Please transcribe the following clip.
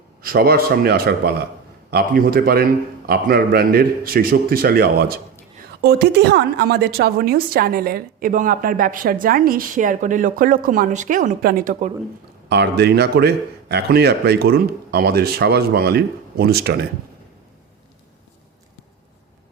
সবার সামনে আসার পালা। আপনি হতে পারেন আপনার ব্র্যান্ডের সেই শক্তিশালী আওয়াজ। অতিথি হন আমাদের ট্রাভো নিউজ চ্যানেলের এবং আপনার ব্যবসার জার্নি শেয়ার করে লক্ষ লক্ষ মানুষকে অনুপ্রাণিত করুন। আর দেরি না করে এখনই অ্যাপ্লাই করুন আমাদের সাবাস বাঙালির অনুষ্ঠানে।